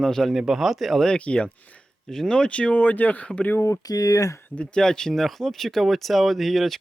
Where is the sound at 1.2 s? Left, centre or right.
Left.